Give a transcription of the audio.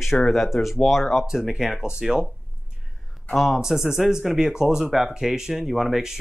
Sure that there's water up to the mechanical seal. Since this is going to be a closed loop application, you want to make sure